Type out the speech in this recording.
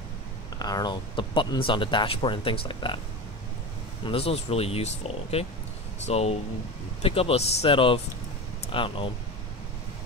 I don't know, the buttons on the dashboard and things like that. And this one's really useful, okay? So pick up a set of, I don't know,